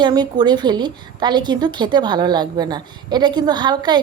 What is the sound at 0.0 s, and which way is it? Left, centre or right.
A woman's voice, centre.